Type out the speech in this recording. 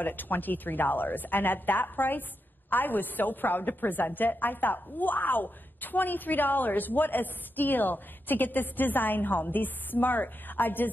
At $23. And at that price, I was so proud to present it. I thought, wow, $23, what a steal to get this design home, these smart design.